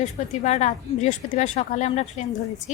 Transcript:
বৃহস্পতিবার সকালে আমরা ট্রেন ধরেছি।